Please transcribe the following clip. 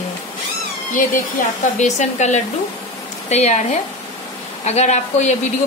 ये देखिए आपका बेसन का लड्डू तैयार है। अगर आपको ये वीडियो